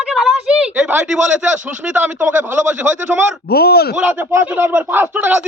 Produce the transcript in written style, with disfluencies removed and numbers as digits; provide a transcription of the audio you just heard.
ভালোবাসি। এই ভাইটি বলেছে সুস্মিতা আমি তোমাকে ভালোবাসি। হয়েছে তোমার? ভুল। ভুল আছে। 5 10 বার 500 টাকা।